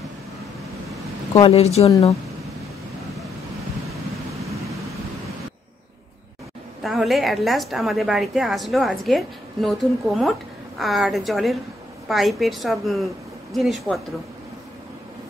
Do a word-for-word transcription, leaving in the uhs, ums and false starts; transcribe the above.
কলের জন্য। তাহলে অ্যাট লাস্ট আমাদের বাড়িতে আসলো আজকে নতুন কোমোট আর জলের পাইপের সব জিনিসপত্র।